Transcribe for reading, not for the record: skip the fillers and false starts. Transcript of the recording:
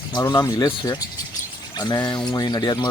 મારું નામ ઇલેશ છે અને હું અહીં નડિયાદમાં.